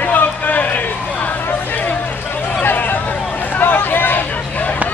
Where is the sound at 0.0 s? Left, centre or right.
Left.